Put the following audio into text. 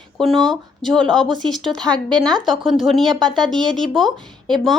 কোনো ঝোল অবশিষ্ট থাকবে না। তখন ধনিয়া পাতা দিয়ে দিব এবং।